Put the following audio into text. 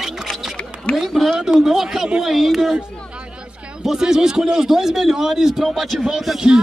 Lembrando, não acabou ainda. Vocês vão escolher os dois melhores para um bate-volta aqui.